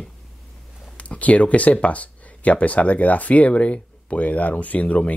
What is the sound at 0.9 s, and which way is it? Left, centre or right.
Speech, left.